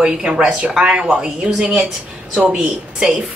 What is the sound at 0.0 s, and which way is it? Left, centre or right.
Speech, centre.